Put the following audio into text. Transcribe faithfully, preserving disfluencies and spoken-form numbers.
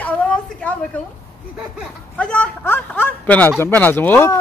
Alamazsın ki, al bakalım. Hadi al al al. Ben alacağım, ben alacağım. Hop.